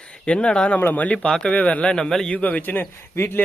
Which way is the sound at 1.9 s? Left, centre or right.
Centre.